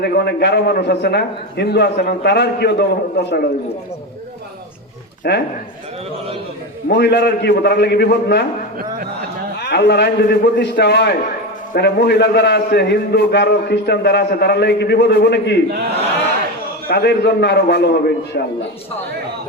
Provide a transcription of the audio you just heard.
অনেক গারো মানুষ আছে না, হিন্দু আছে না, তারার কি দশাটা হইব? হ্যাঁ, মহিলার কি হইব? তারা লাগে বিপদ না? আল্লাহর আইন যদি প্রতিষ্ঠা হয় তাহলে মহিলা যারা আছে, হিন্দু, গারো, খ্রিস্টান যারা আছে, তারা লাগে কি বিপদ হইব নাকি? তাদের জন্য আরো ভালো হবে ইনশাআল্লাহ।